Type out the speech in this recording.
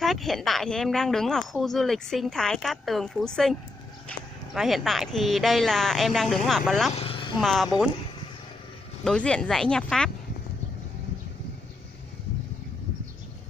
Khách, hiện tại thì em đang đứng ở khu du lịch sinh thái Cát Tường Phú Sinh. Và hiện tại thì đây là em đang đứng ở block M4, đối diện dãy nhà Pháp.